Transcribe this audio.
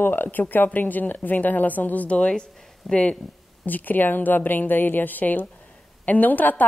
Que o que eu aprendi vendo a relação dos dois, de criando a Brenda, ele e a Sheila, é não tratar.